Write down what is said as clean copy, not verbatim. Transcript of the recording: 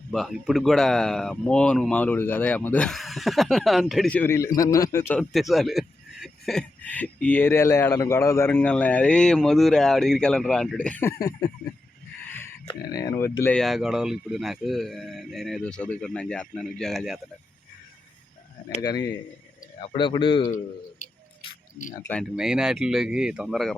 బా ఇప్పుడు కూడా అమ్మో నువ్వు మామూలుడు కదా మధు అంటాడు శౌరీలు నన్ను చూస్తే చాలు. ఈ ఏరియాలో ఏడన్నా గొడవ జరగగానే అరే మధురా ఆడికి వెళ్ళండి రా అంటాడు. నేను వద్దులేయ్యా గొడవలు ఇప్పుడు నాకు, నేనేదో చదువుకున్నాను చేస్తున్నాను, ఉద్యోగాలు చేస్తున్నాను అయినా కానీ అప్పుడప్పుడు అట్లాంటి మెయిన్ వాటిల్లోకి తొందరగా.